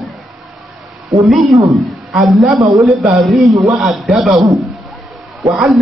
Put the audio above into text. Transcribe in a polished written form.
Umiyu allamahu al-bariyyu wa adabahu. Wa.